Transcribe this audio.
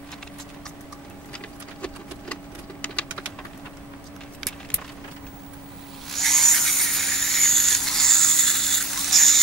(no speech)